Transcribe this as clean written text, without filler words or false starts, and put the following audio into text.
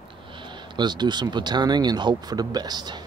Let's do some batoning and hope for the best.